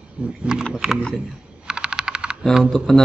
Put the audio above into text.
Mungkin pakai ini saja. Nah, untuk